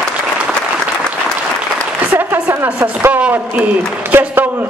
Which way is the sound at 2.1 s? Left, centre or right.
Right.